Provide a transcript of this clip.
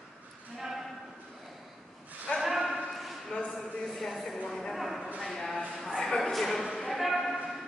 Most enthusiastic line up. I know. So cute. Back up.